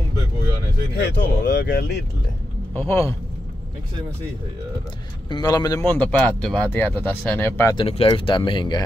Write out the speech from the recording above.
Umpikuja, niin sinne. Hei, tuolla oli oikein Lidli. Oho. Miksei me siihen jäädä? Me ollaan mennyt monta päättyvää tietä tässä ja ne ei ole päättynyt kyllä yhtään mihinkään.